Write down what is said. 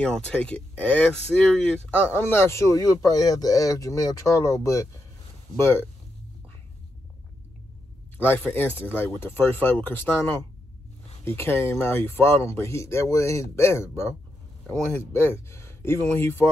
Don't take it as serious. I'm not sure. You would probably have to ask Jermell Charlo, but like for instance, like with the first fight with Castano, he came out, he fought him, but that wasn't his best, bro. That wasn't his best. Even when he fought